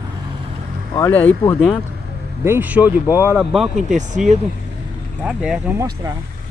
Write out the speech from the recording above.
Olha aí por dentro, bem show de bola, banco em tecido. Tá aberto, vou mostrar.